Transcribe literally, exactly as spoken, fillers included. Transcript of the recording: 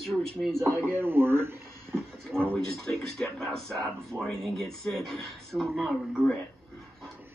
Which means I gotta work. So why don't we just take a step outside before anything gets said someone might regret.